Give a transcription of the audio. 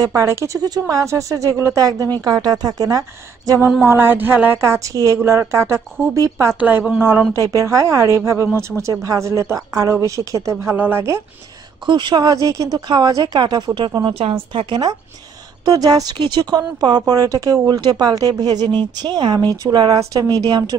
পারে। কিছু কিছু মাছ আছে যেগুলোতে একদমই কাঁটা থাকে না, যেমন মলায়, ঢেলায়, কাচকি, এগুলোর কাঁটা খুবই পাতলা এবং নরম টাইপের হয়। আর এভাবে মুচমুচে ভাজলে তো আরও বেশি খেতে ভালো লাগে। খুব সহজেই কিন্তু খাওয়া যায়, কাঁটা ফুটার কোনো চান্স থাকে না। তো জাস্ট কিছুক্ষণ পর পর এটাকে উল্টে পাল্টে ভেজে নিচ্ছি। আমি চুলার আঁচটা মিডিয়াম টু